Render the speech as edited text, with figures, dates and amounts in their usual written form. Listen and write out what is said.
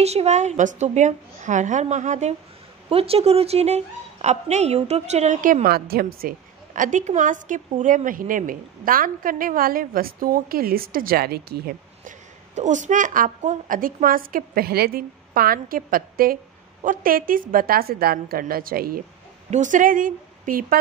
शिवाय वस्तुभ्यम हर हर महादेव। पूज्य गुरुजी ने अपने YouTube channel के माध्यम से अधिक मास के पूरे महीने में दान करने वाले वस्तुओं की लिस्ट जारी की है। तो उसमें आपको अधिक मास के पहले दिन पान के पत्ते और 33 बतासे दान करना चाहिए। दूसरे दिन पीपल।